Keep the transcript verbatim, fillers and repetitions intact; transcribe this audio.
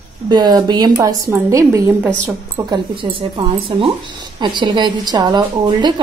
బియ్యం పాయసం అండి. బియ్యం పెసరపప్పు కలిపి చేసే పాయసము. యాక్చువల్గా ఇది చాలా ఓల్డ్.